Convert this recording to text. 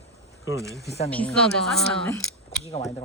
그러네. 비싸네. 비싸다. 싸진 않네. 고기가 많이 들어.